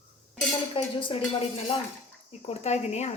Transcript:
ಕಾಯಿ juice ready ಮಾಡಿದ್ನಲ್ಲ, ಈಗ ಕೊಡ್ತಾಯಿದ್ದೀನಿ.